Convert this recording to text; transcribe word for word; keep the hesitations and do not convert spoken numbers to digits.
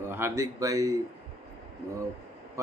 હાર્દિકભાઈ.